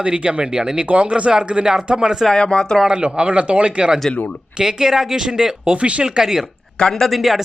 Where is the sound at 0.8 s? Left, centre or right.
Right; by 2.3 s centre.